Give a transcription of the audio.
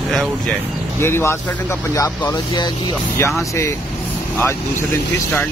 उठ जाए। ये रिवाज गार्डन का पंजाब कॉलेज है जी। यहाँ से आज दूसरे दिन फिर स्टार्ट।